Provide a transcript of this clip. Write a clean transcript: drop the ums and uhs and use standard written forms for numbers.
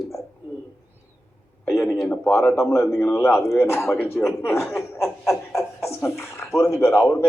ஐயா, நீங்க என்ன பாராட்டாமல் இருந்தீங்கனால அதுவே எனக்கு மகிழ்ச்சி அப்படின்னு புரிஞ்சுட்டாரு அவருமே.